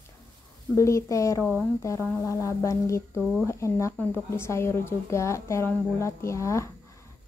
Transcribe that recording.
Beli terong, terong lalaban gitu, enak untuk disayur juga, terong bulat ya.